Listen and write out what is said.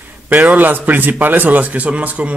Pero las principales o las que son más comunes.